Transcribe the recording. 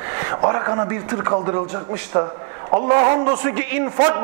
Arakan'a bir tır kaldırılacakmış da Allah'a hamdolsun ki infak.